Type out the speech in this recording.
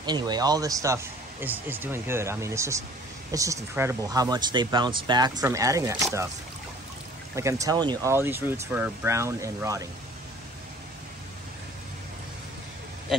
Anyway, all this stuff is doing good. I mean, it's just incredible how much they bounce back from adding that stuff. Like I'm telling you, all these roots were brown and rotting. And